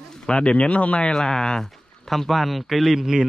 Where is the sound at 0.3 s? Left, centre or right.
Left.